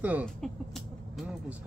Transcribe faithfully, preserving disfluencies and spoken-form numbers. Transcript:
No, pues.